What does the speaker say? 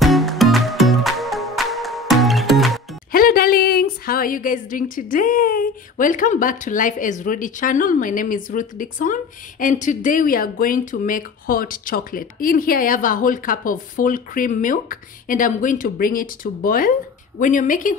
Hello darlings, how are you guys doing today? Welcome back to Life as Rudy channel. My name is Ruth Dixon and today we are going to make hot chocolate. In here I have a whole cup of full cream milk and I'm going to bring it to boil. When you're making